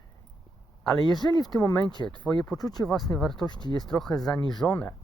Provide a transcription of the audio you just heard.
Ale jeżeli w tym momencie Twoje poczucie własnej wartości jest trochę zaniżone,